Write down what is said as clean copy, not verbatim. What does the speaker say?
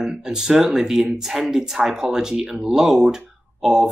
And certainly the intended typology and load of